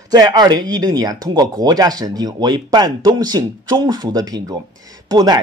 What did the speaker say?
在2010年通过国家审定为半冬性中熟的品种，不耐。